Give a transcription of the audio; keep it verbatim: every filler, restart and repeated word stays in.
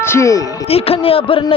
এখানে আবার।